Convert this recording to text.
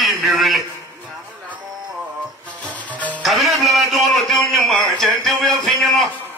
In bɛ wele. Kabini bilala dɔgɔnɔdenw ɲɛma, cɛ n tɛ wuya fi ɲɛna.